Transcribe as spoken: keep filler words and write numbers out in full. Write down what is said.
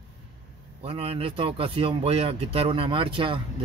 Bueno, en esta ocasión voy a quitar una marcha.